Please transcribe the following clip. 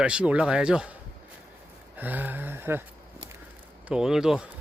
열심히 올라가야죠. 또 오늘도.